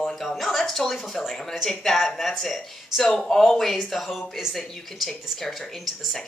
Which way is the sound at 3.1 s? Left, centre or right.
Centre.